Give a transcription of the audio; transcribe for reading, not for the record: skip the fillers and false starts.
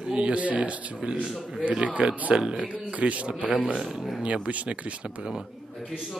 Если есть великая цель Кришна Према, необычная Кришна Према.